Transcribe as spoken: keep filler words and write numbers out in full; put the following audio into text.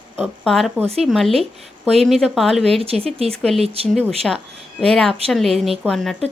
పారపోసి మళ్ళీ పొయ్యి మీద పాలు వేడి చేసి తీసుకువెళ్ళి ఇచ్చింది ఉష. వేరే ఆప్షన్ లేదు నీకు అన్నట్టు.